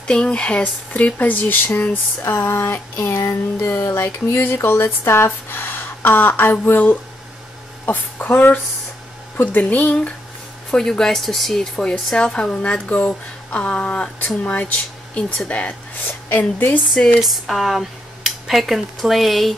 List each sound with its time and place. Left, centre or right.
0.0 s speech: centre; by 3.3 s left
3.5 s a sound: left
7.8 s speech: left
10.7 s speech: centre
16.1 s speech: left
17.2 s speech: centre